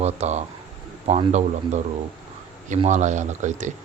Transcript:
తర్వాత పాండవులందరూ హిమాలయాలకైతే.